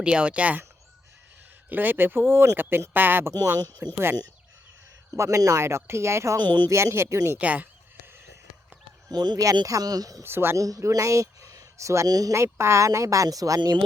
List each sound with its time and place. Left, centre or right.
0.0 s speech: centre
1.7 s speech: right
3.6 s speech: right
3.9 s speech: right
5.1 s speech: right
6.4 s speech: right
6.7 s speech: right
7.3 s fowl: centre
9.0 s speech: right
10.2 s speech: right
10.6 s speech: right
12.3 s speech: right
13.6 s speech: right